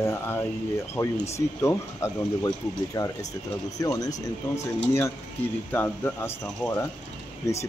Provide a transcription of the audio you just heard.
Hay hoy un sitio a donde voy a publicar estas traducciones, entonces mi actividad hasta ahora.